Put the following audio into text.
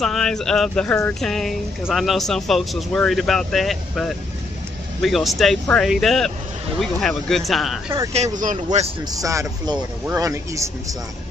Signs of the hurricane, because I know some folks was worried about that, but we gonna stay prayed up and we gonna have a good time. Hurricane was on the western side of Florida. We're on the eastern side.